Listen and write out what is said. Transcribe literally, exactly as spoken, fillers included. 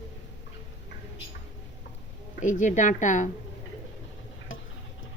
এই যে ডাঁটা।